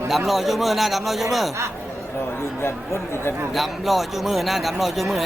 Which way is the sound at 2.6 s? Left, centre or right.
Left.